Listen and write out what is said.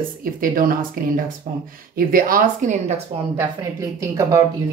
If they don't ask in index form. If they ask in index form, definitely think about you.